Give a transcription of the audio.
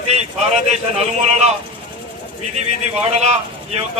భారతదేశ నలుమూలల వీధి వీధి వాడల ఈ యొక్క.